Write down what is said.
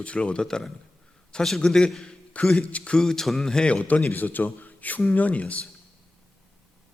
조치를 얻었다라는 거예요. 사실 근데 그 전해에 어떤 일이 있었죠? 흉년이었어요.